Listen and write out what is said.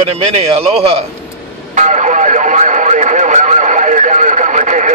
In a minute, aloha. Squad, don't mind 42, but I'm going to fire down this competition.